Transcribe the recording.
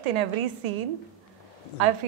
In every scene, I feel.